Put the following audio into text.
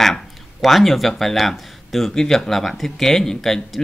Quá nhiều việc phải làm, từ cái việc là bạn thiết kế những cái.